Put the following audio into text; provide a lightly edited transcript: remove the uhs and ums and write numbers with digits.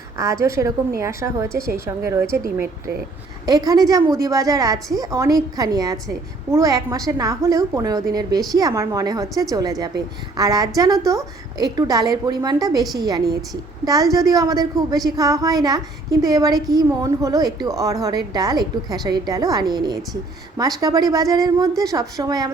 আজও সেরকম নিয়ে আসা হয়েছে, সেই সঙ্গে রয়েছে ডিমের ট্রে। এখানে যা মুদি বাজার আছে অনেকখানি আছে, পুরো এক মাসে না হলেও 15 দিনের বেশি আমার মনে হচ্ছে চলে যাবে। আর আজ জানো তো একটু ডালের পরিমাণটা বেশিই আনিয়েছি। ডাল যদিও আমাদের খুব বেশি খাওয়া হয় না, কিন্তু এবারে কি মন হলো একটু অড়হরের ডাল, একটু খেসারির ডালও আনিয়ে নিয়েছি। মাসকাবারি বাজারের মধ্যে সবসময়।